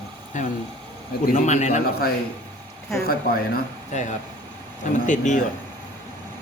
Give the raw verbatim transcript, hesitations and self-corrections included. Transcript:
ให้มัน ให้ อุ่นน้ำมันในนั้น แล้วค่อย ค่ะ ค่อยๆปล่อยเนาะ ใช่ครับ ให้มันติดดีก่อน